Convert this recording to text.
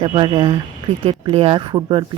তারপর cricket player, football.